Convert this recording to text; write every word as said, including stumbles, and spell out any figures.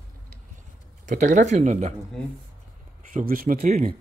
Фотографию надо, Угу. чтобы вы смотрели.